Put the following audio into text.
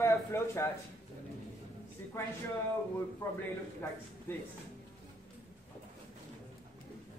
Flowchart, sequential would probably look like this.